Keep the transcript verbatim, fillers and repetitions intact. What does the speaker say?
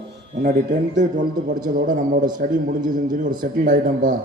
முன்னாடி tenth twelfth படித்ததோட நம்மளோட study முடிஞ்சதுன்னு சொல்லி ஒரு செட்டில் ஆகிட்டோம்ப்பா.